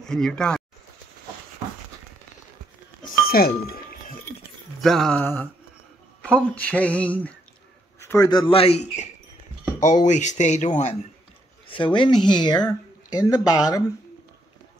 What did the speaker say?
And you're done. So the pull chain for the light always stayed on. So in here, in the bottom,